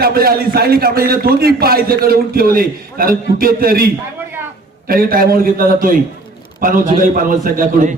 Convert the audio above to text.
कांबळे आली. सायली कांबळे दोन्ही पाय जकडवून ठेवले, कारण कुठेतरी त्यांनी टाइम आउट घेतला जातोय पानवल जुगाई पानवल संघाकडून.